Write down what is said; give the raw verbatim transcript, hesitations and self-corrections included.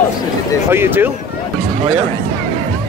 Oh, you do? Oh, yeah?